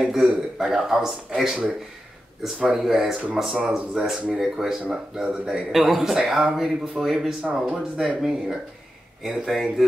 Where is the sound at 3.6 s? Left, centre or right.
Centre.